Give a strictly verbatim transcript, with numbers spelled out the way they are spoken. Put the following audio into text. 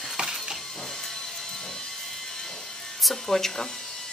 Цепочка.